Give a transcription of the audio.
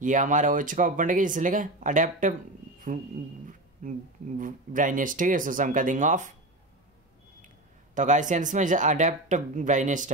ये हमारा हो चुका ओपन, ठीक है, जिसे लेकर अडेप्टिव ब्राइटनेस, ठीक है, इसे हम कर देंगे ऑफ। तो गाइस इसमें अडेप्टिव ब्राइटनेस।